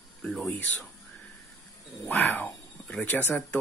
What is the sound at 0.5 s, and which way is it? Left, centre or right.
Speech, left.